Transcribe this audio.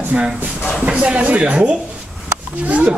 Man. Wieder hoch.